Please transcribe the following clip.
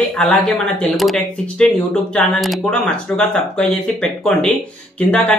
అలాగే మన Telugu tech 16 YouTube channel ని కూడా మస్టుగా సబ్స్క్రైబ్ చేసి పెట్టుకోండి. కింద.